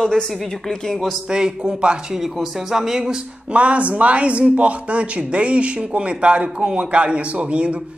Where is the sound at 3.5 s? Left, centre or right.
Right.